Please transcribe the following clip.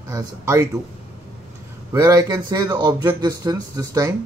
as I2, where I can say the object distance this time